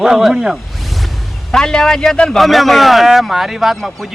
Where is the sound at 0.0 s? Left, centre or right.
Centre.